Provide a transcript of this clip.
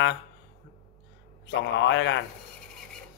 200แล้วกัน